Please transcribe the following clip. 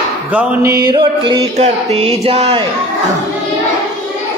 ઘઉંની રોટલી કરતી જાય.